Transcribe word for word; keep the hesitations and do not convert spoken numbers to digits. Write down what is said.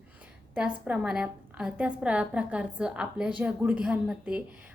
त्याच प्रमाणात त्याच प्र प्रकारचं आपल्या ज्या गुडघ्यांमध्ये.